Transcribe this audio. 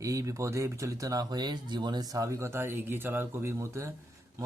এই বিপদে বিচলিত না হয়ে জীবনের স্বাভাবিকতায় এগিয়ে চলার কবির মতে।